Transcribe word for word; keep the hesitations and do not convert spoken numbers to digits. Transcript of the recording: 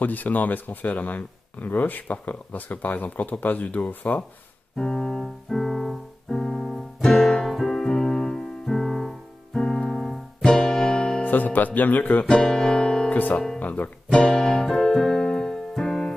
Trop dissonant avec ce qu'on fait à la main gauche, parce que par exemple quand on passe du Do au Fa, ça, ça passe bien mieux que, que ça. Voilà, donc.